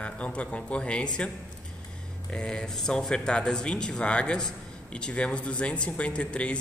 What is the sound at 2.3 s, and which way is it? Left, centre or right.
Speech, centre.